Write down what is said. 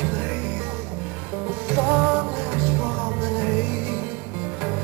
Place. The sun lives from the haze.